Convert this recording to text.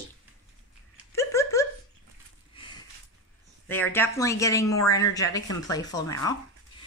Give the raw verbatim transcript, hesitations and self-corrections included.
Boop, boop, boop. They are definitely getting more energetic and playful now.